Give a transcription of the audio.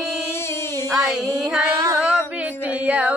आई है हो बिटिया।